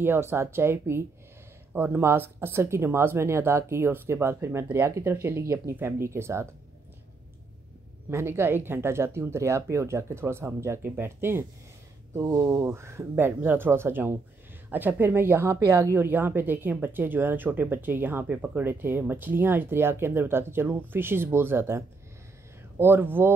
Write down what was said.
और साथ चाय पी और नमाज, असर की नमाज मैंने अदा की और उसके बाद फिर मैं दरिया की तरफ चली गई अपनी फैमिली के साथ। मैंने कहा एक घंटा जाती हूँ दरिया पे और जाके थोड़ा सा हम जाके बैठते हैं, तो बैठ ज़रा थोड़ा सा जाऊँ। अच्छा, फिर मैं यहाँ पे आ गई और यहाँ पे देखें बच्चे जो है ना, छोटे बच्चे यहाँ पे पकड़े थे मछलियाँ। इस दरिया के अंदर बताती चलूँ, फ़िशेज़ बहुत ज़्यादा हैं और वो।